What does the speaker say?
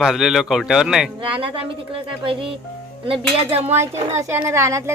भाजलेलो कवट्यावर नाही. रानात आम्ही तिकडे काय पहिली न बिया जमवायचे ना अशा, आणि रानातल्या.